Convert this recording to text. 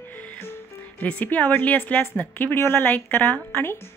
recipe आवडली असल्यास नक्की व्हिडिओला लाईक करा आणि